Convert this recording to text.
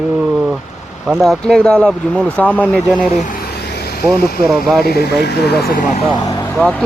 ಪಂಡ ಅಕ್ಲೆಗ್ ದಾಲ ಆಪುಜಿ, ಮೂಲು ಸಾಮಾನ್ಯ ಜನರು ಪೋಂದುಪ್ಪೆರ ಗಾಡಿಡ್, ಬೈಕ್, ಬಸ್ಡ್ ಮಾತ. ಸೊ.